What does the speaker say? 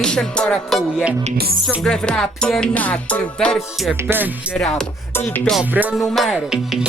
Ten porapuje. Ciągle w rapie, na tym wersie będzie rap i dobre numery.